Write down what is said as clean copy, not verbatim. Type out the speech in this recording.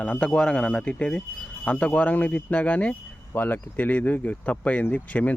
అంత ఘోరంగా నన్ను తిట్టేది, అంత ఘోరంగా తిట్టినా కానీ వాళ్ళకి తెలియదు, తప్పయింది.